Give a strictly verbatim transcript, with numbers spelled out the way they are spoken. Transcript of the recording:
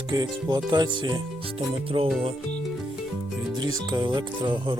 Експлуатації стометрового відрізка електроогородження.